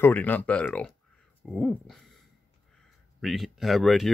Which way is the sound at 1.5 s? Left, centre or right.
Centre.